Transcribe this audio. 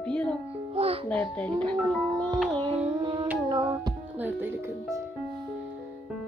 كبيرة. الله يرضي عليك حبيبي، الله يرضي عليك بنتي.